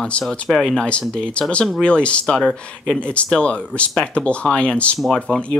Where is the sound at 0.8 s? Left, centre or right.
Left.